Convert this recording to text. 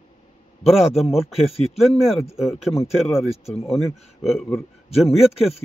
Bir adam bolup kesgitlenmeýär kimiň terroristdigini, ony bir jemgyýet kesgitleýär.